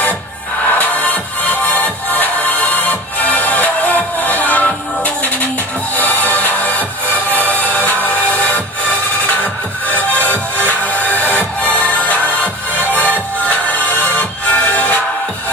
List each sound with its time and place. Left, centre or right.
0.7 s music: left
9.9 s music: left